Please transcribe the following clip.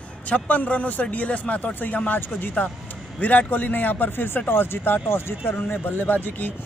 56 रनों से DLS method से यह मैच को जीता। विराट कोहली ने यहाँ पर फिर से टॉस जीता। टॉस जीतकर उन्होंने बल्लेबाजी की।